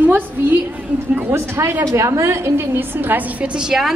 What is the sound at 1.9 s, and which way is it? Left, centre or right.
A woman's voice, right.